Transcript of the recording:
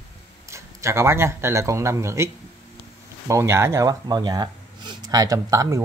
Chào các bác nha, đây là con 5000X bao nhã nha các bác, bao nhã 280.